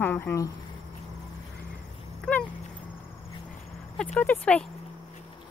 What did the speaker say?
Home, honey. Come on. Let's go this way.